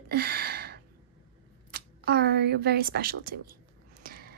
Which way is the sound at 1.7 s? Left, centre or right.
Right.